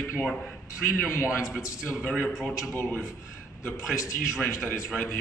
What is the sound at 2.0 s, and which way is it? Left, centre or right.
Speech, left.